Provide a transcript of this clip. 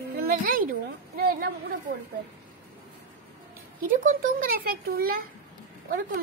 இந்த மாதிரி தான் இதுவும். இதெல்லாம் கூட போடு. இதுக்கும் தூங்குற எஃபெக்ட் உள்ள இருக்கும்.